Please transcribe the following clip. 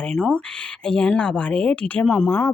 တယ်နော်။အရမ်းလှပါတယ်။ဒီထဲမှာမှ။